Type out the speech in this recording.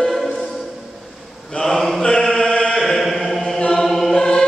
Cantemos.